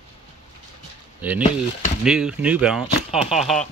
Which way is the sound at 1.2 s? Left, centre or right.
Centre.